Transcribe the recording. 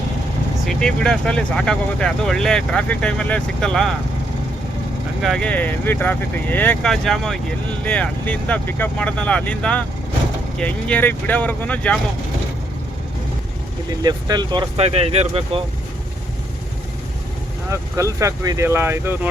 City ಬಿಡೋಷ್ಟರಲ್ಲಿ ಸಾಕಾಗೋಗುತ್ತೆ. ಅದು ಒಳ್ಳೆ traffic ಟೈಮಲ್ಲೇ ಸಿಕ್ತಲ್ಲ, ಹಂಗಾಗಿ ಹೆವಿ ಟ್ರಾಫಿಕ್, ಏಕ ಜಾಮು. ಎಲ್ಲಿ ಅಲ್ಲಿಂದ ಪಿಕಪ್ ಮಾಡಿದ್ನಲ್ಲ, ಅಲ್ಲಿಂದ ಕೆಂಗೇರಿ ಬಿಡೋವರೆಗೂ ಜಾಮು. ಇಲ್ಲಿ ಲೆಫ್ಟಲ್ಲಿ ತೋರಿಸ್ತಾ ಇದೆ, ಇದೇ ಇರಬೇಕು. ಕಲ್ ಫ್ಯಾಕ್ಟ್ರಿ ಇದೆಯಲ್ಲ ಇದು.